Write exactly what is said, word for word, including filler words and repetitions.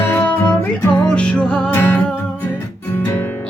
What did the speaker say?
আমি অসহায়।